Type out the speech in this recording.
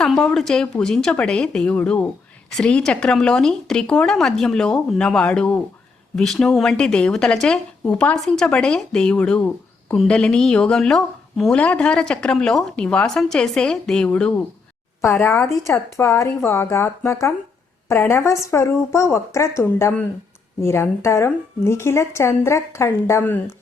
సంభవుడిచే పూజించబడే దేవుడు. శ్రీచక్రంలోని త్రికోణ మధ్యంలో ఉన్నవాడు. విష్ణువు వంటి దేవతలచే ఉపాసించబడే దేవుడు. కుండలిని యోగంలో మూలాధార చక్రంలో నివాసం చేసే దేవుడు. పరాది చత్వారి వాగాత్మకం ప్రణవస్వరూప వక్రతుండం నిరంతరం నిఖిల చంద్రఖండం.